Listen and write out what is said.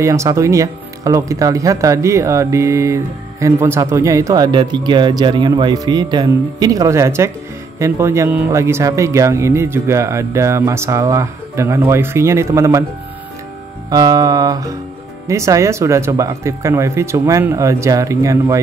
Yang satu ini ya. Kalau kita lihat tadi di handphone satunya itu ada 3 jaringan WiFi, dan ini kalau saya cek handphone yang lagi saya pegang ini juga ada masalah dengan WiFi-nya nih teman-teman. Ini saya sudah coba aktifkan WiFi, cuman jaringan